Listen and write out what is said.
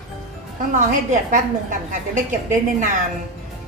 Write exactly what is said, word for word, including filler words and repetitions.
ต้องรอให้เดือดแป๊บหนึ่งกันค่ะ จะได้เก็บได้ไม่นาน